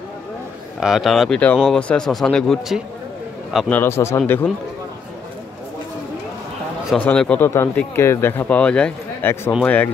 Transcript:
আর তারাপীঠে অমাবস্যায় শ্মশানে ঘুরছি, আপনারাও শ্মশান দেখুন। শ্মশানে কত তান্ত্রিককে দেখা পাওয়া যায় এক সময় এক।